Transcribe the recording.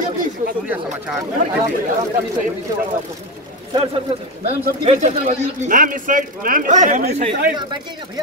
सूर्या समाचार, दिल्ली। मैम सबकी पिक्चर करवा दीजिए प्लीज। मैम इस साइड, मैम इस साइड।